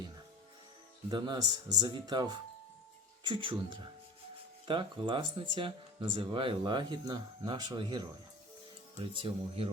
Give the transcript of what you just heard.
До нас завітав Чучундра. Так власниця називає лагідно нашого героя. При цьому герой.